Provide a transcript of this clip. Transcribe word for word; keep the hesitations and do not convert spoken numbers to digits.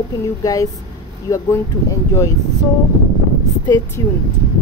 Hoping you guys you are going to enjoy. So stay tuned.